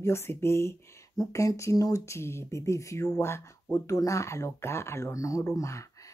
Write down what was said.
Biɔ se be nu ke ŋuti ne wodzi bebeviwoa, wodona alɔga alɔnɔ ɖo ma.